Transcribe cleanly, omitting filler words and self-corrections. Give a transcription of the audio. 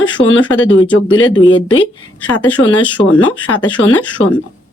0 সাথে 2 যোগ দিলে 2 এর 2, 7 0 0, 7 0 0।